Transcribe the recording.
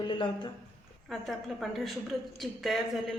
होता. आता आपला पांढरा शुभ्र चीक तयार झालेला.